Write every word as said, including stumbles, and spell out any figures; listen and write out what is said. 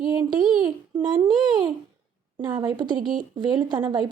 ఏంటి నన్నే? నా వైపు తిరిగి వేలు తన వైపు.